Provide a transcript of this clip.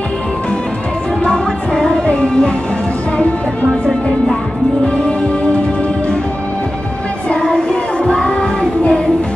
ใครจะมองว่าเธอเป็นไงแต่ว่าฉันกลับมองเธอเป็นแบบนี้ เธอคือหวานเย็น